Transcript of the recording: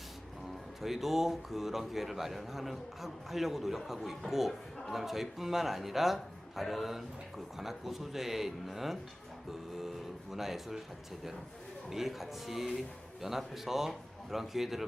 저희도 그런 기회를 마련하려고 노력하고 있고, 그다음에 저희뿐만 아니라 다른 그 관악구 소재에 있는 그 문화예술 단체들이 같이 연합해서 그런 기회들을.